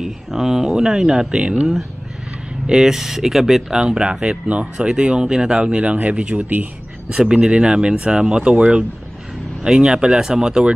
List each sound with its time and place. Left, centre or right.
0.0 s speech: centre
3.8 s speech: centre